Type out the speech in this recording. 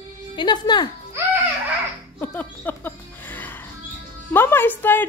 Enough na. Mama is tired.